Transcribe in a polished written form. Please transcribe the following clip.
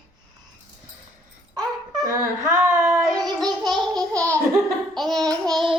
Hi.